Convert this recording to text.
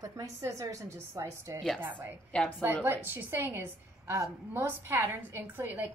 With my scissors and just sliced it that way. Absolutely. But what she's saying is most patterns, including like